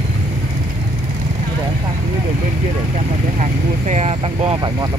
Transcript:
Để em sang cái đường bên kia để xem là cái hàng mua xe tăng bo vải ngọt.